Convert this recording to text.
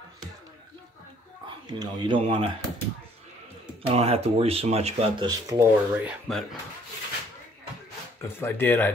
You know, you don't want to, I don't have to worry so much about this floor, right? But if I did, I'd